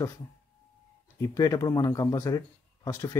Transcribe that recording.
ఇప్పేటప్పుడు మనం compulsory first.